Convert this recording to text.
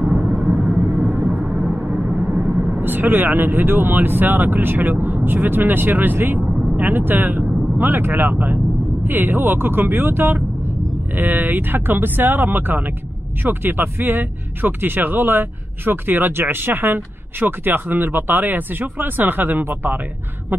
بس حلو يعني الهدوء مال السيارة كلش حلو. شفت منه شيل رجلي، يعني انت ما لك علاقة، هي هو اكو كمبيوتر يتحكم بالسيارة بمكانك، شو وقت يطفيها، شو وقت يشغلها، شو وقت يرجع الشحن، شو وقت ياخذ من البطارية. هسه شوف رأسا اخذ من البطارية.